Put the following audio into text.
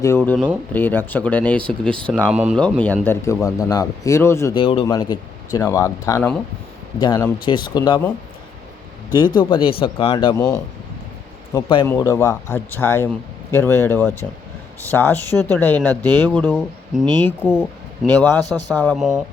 దేవుడును ప్రియ రక్షకుడైన యేసుక్రీస్తు నామంలో మీ అందరికీ వందనాలు. ఈరోజు దేవుడు మనకి ఇచ్చిన వాగ్దానము ధ్యానం చేసుకుందాము. ద్వితీయోపదేశ కాండము 33వ అధ్యాయం 27వ వచనం. శాశ్వతుడైన దేవుడు నీకు నివాస స్థలము.